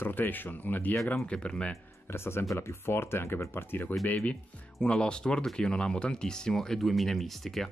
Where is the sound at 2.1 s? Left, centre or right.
Left.